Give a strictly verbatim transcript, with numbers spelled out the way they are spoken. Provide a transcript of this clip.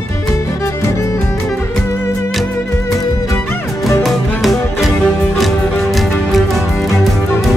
(no speech)